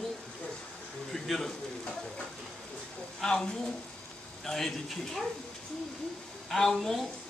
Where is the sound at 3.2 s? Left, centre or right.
Centre.